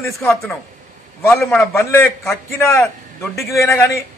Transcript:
తీసుకువస్తున్నాం. వాళ్ళు మన బండ్లే కక్కిన దొడ్డికి పోయినా కానీ.